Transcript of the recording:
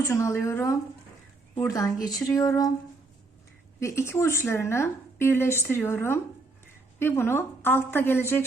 Ucunu alıyorum. Buradan geçiriyorum ve iki uçlarını birleştiriyorum ve bunu altta gelecek.